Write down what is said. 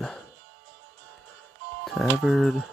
Tavern.